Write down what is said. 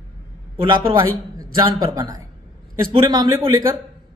वो लापरवाही जान पर बनाए। इस पूरे मामले को लेकर।